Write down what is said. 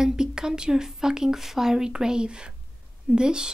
And becomes your fucking fiery grave. This